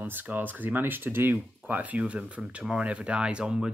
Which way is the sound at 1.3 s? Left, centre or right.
Right.